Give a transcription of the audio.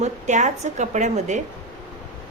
मग त्याच कपड्यामध्ये.